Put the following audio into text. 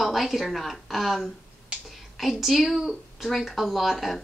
I like it or not. I do drink a lot of